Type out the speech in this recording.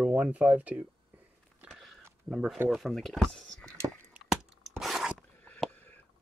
152. Number 4 from the case.